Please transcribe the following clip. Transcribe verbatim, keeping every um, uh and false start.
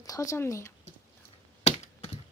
터졌네요.